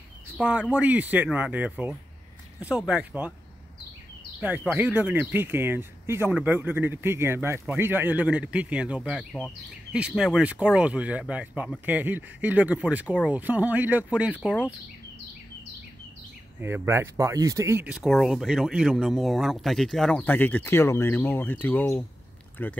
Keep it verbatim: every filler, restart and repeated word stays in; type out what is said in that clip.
Spot, what are you sitting right there for? That's old Back Spot. Back Spot, he's looking at them pecans. He's on the boat looking at the pecans, Back Spot. He's out there looking at the pecans on Back Spot. He smelled where the squirrels was at, Back Spot. My cat, he, he looking for the squirrels. He looked for them squirrels. Yeah, Black Spot used to eat the squirrels, but he don't eat them no more. I don't think he, I don't think he could kill them anymore. He's too old. Look.